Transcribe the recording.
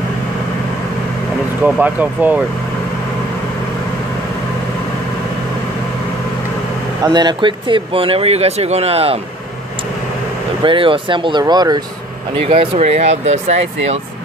And just go back and forward. And then a quick tip, whenever you guys are going to ready to assemble the rotors, and you guys already have the side seals,